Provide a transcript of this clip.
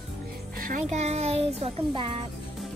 Hi guys, welcome back.